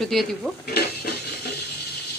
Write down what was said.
দিয়ে দিব।